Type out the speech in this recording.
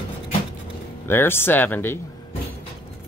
There's 70.